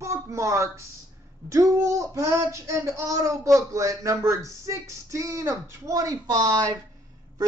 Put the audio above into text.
Bookmarks, dual patch and auto booklet, numbered 16 of 25 for